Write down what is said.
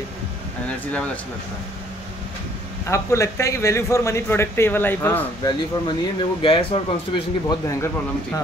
Energy level अच्छा लगता है। आपको लगता है कि value for money product है ये वाला? हाँ, value for money है। मेरे को गैस और कॉन्स्टिपेशन की बहुत भयंकर प्रॉब्लम थी।